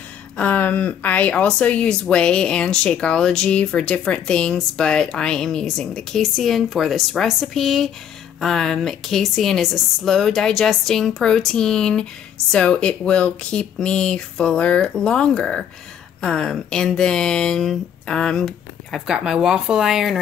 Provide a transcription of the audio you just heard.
I also use whey and Shakeology for different things, but I am using the casein for this recipe. Casein is a slow digesting protein, so it will keep me fuller longer. And then I've got my waffle iron.